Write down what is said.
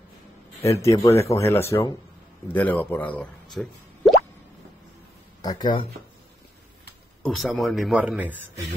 El tiempo de descongelación del evaporador, ¿sí? Acá usamos el mismo arnés.